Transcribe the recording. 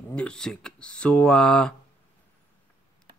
Music. Så.